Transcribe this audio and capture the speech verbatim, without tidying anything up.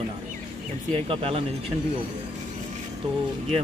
बना रहे हैं। M C I का पहला निरीक्षण भी हो गया है। तो ये।